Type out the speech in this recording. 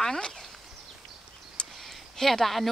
Her der er